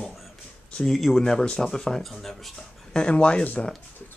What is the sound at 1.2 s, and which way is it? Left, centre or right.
Speech, centre.